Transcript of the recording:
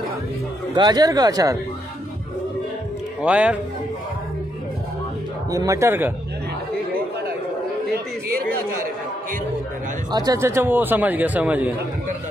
गाजर का अचार, वाह यार। ये मटर का। अच्छा अच्छा अच्छा, वो समझ गया समझ गया।